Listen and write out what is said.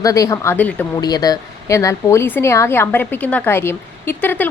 മൃതദേഹം അതിലിട്ട് മൂടിയത്. എന്നാൽ പോലീസിനെ ആകെ അമ്പരപ്പിക്കുന്ന കാര്യം, ഇത്തരത്തിൽ